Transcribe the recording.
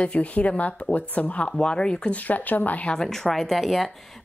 If you heat them up with some hot water, you can stretch them. I haven't tried that yet.